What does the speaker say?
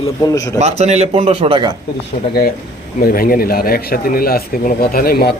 1500 টাকা। বাচ্চা নিলে 1500 টাকা। 3000 টাকা মানে ভেঙে নিলে, আর একসাথে নিলে আজকে কোনো কথা নেই, মাত্র।